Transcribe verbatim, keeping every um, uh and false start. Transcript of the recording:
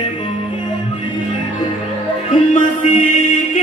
Umasike.